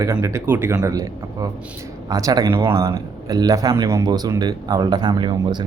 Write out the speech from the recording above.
കണ്ടിട്ട് കൂട്ടിക്കൊണ്ടുവരല്ലേ. അപ്പോൾ ആ ചടങ്ങിന് പോണതാണ്. എല്ലാ ഫാമിലി മെമ്പേഴ്സും ഉണ്ട്, അവളുടെ ഫാമിലി മെമ്പേഴ്സ്.